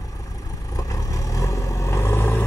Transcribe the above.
(no speech)